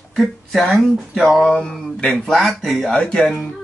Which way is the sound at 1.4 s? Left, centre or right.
Centre.